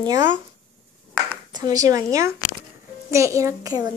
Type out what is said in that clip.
잠시만요. 네, 이렇게.